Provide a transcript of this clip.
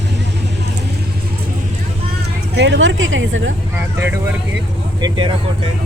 Thread work आहे का हे सगळं? हा, थ्रेड वर्क आहे, हे टेराकोट आहे.